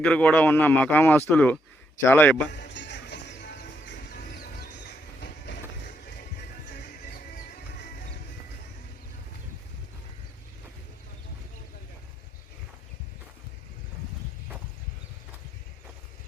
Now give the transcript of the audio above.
దగ్గర కూడా ఉన్న మకామాస్తులు చాలా ఇబ్బంది.